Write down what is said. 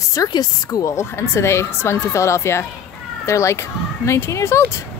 Circus school, and so they swung through Philadelphia. They're like 19 years old.